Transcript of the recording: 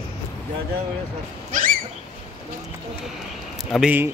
ज्या ज्या वेळेस अभी.